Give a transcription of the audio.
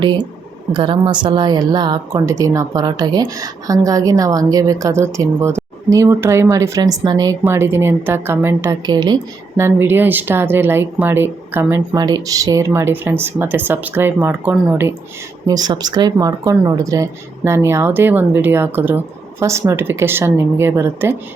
ಗರಂ ಮಸಾಲ ಎಲ್ಲ ಹಾಕ್ಕೊಂಡಿದ್ದೀವಿ ನಾವು ಪರೋಟಾಗೆ. ಹಾಗಾಗಿ ನಾವು ಹಂಗೆ ಬೇಕಾದರೂ ತಿನ್ಬೋದು. ನೀವು ಟ್ರೈ ಮಾಡಿ ಫ್ರೆಂಡ್ಸ್, ನಾನು ಹೇಗೆ ಮಾಡಿದ್ದೀನಿ ಅಂತ ಕಮೆಂಟಾಗಿ ಕೇಳಿ. ನನ್ನ ವಿಡಿಯೋ ಇಷ್ಟ ಆದರೆ ಲೈಕ್ ಮಾಡಿ, ಕಮೆಂಟ್ ಮಾಡಿ, ಶೇರ್ ಮಾಡಿ ಫ್ರೆಂಡ್ಸ್. ಮತ್ತು ಸಬ್ಸ್ಕ್ರೈಬ್ ಮಾಡ್ಕೊಂಡು ನೋಡಿ. ನೀವು ಸಬ್ಸ್ಕ್ರೈಬ್ ಮಾಡ್ಕೊಂಡು ನೋಡಿದ್ರೆ ನಾನು ಯಾವುದೇ ಒಂದು ವಿಡಿಯೋ ಹಾಕಿದ್ರು ಫಸ್ಟ್ ನೋಟಿಫಿಕೇಷನ್ ನಿಮಗೆ ಬರುತ್ತೆ.